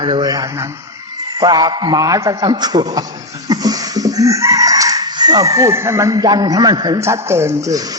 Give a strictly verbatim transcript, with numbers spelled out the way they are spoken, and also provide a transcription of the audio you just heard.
เลยเวลานั้น ปราบหมาจะทั้งตัว พูดให้มันยันให้มันเห็นชัดเจนสิ